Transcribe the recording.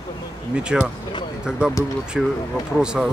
мяча. И тогда был вообще вопрос о